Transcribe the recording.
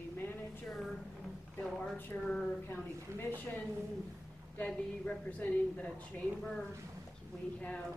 Manager, Bill Archer, County Commission, Debbie representing the chamber. We have